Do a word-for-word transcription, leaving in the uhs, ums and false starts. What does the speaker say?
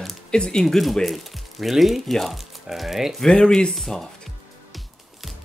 It's in good way. Really? Yeah. Alright. Very soft.